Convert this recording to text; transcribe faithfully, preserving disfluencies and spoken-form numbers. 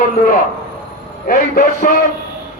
বন্ধুরা, এই দর্শন।